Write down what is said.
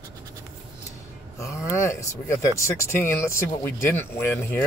All right, so we got that 16. Let's see what we didn't win here.